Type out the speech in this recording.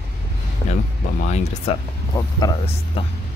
Bueno, vamos a ingresar otra vez.